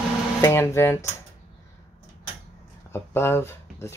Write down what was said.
Fan vent above the